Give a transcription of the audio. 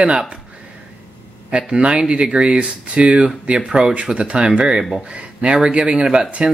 Up at 90 degrees to the approach with the time variable. Now we're giving it about 10